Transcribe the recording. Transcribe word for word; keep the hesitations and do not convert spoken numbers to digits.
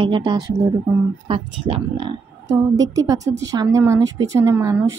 জায়গাটা আসলে ওরকম পাচ্ছিলাম না। তো দেখতেই পাচ্ছ যে সামনে মানুষ, পেছনে মানুষ।